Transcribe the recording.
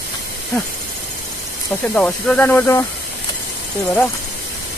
पछि अन्त हस्पिटल जानुपर्छ म, त्यही भएर।